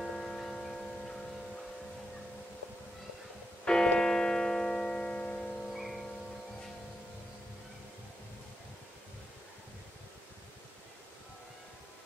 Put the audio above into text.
(no speech)